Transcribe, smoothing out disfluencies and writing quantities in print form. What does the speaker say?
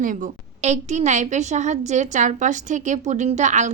নেব। একটি নাইফের সাহায্যে চারপাশ থেকে পুডিংটা আলগা।